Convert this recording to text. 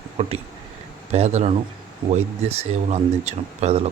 ఒకటి, పేదలను వైద్య సేవలు అందించడం పేదలకు.